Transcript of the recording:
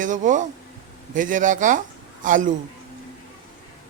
দেবো ভেজে রাখা আলু।